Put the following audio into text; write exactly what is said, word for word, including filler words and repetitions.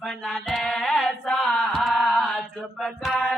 न लेसा चुप कर।